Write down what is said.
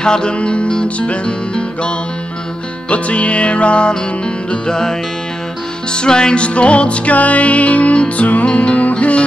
Hadn't been gone but a year and a day. Strange thoughts came to him.